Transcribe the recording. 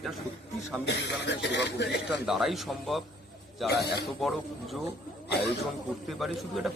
এটা সত্যি স্বামী বিবেকানন্দ সেবা প্রতিষ্ঠান দ্বারাই সম্ভব, যারা এত বড় পুজো আয়োজন করতে পারে। শুধু এটা।